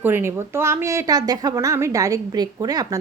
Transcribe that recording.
করে নেব। তো আমি এটা দেখাবো না, আমি ডাইরেক্ট ব্রেক করে আপনাদের।